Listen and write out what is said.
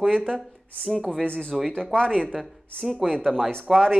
50, 5 vezes 8 é 40. 50 mais 40.